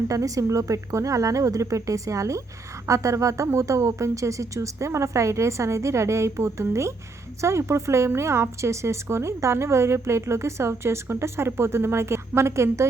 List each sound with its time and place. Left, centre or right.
0.1 s a woman's voice: right